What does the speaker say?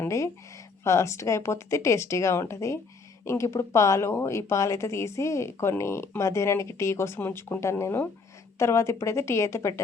అండి. ఫాస్ట్గా అయిపోతుంది, టేస్టీగా ఉంటుంది. ఇంక ఇప్పుడు ఈ పాలు అయితే తీసి కొన్ని మధ్యాహ్నానికి టీ కోసం ఉంచుకుంటాను నేను. తర్వాత ఇప్పుడైతే టీ అయితే పెట్టేస్తాను.